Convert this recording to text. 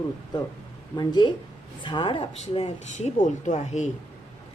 वृत्त म्हणजे झाड आपल्याशी बोलतो आहे.